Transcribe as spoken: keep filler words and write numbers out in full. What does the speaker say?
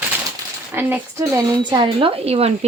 And next Lenin శారీలో ఈ one.